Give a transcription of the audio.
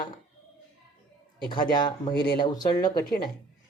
एखाद्या महिलेला उचलणं कठीण आहे.